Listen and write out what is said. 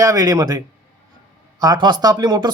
या वेळेमध्ये 8 वाजता आपली मोटर.